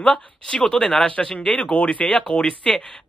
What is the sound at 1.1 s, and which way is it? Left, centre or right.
Speech, left.